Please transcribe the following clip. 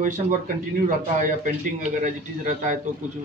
Work continue रहता है या पेंटिंग अगर as it is रहता है तो कुछ।